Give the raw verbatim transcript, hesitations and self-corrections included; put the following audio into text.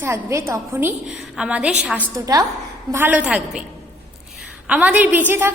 থাকবে, তখনই আমাদের স্বাস্থ্যটাও ভালো থাকবে। আমাদের বেঁচে থাকা।